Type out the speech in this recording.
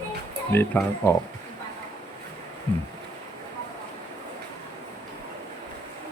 มีทางออก